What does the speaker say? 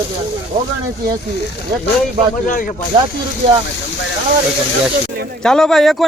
79, 80, 81, 82, 82 રૂપિયા. ચાલો ભાઈ, એકો.